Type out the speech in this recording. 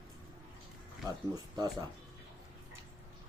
At mustasa.